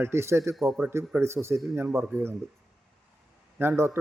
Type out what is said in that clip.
Multi state cooperative credit സൊസൈറ്റിയിൽ ഞാൻ work ചെയ്യുന്നുണ്ട്. ഞാൻ ഡോക്ടർ.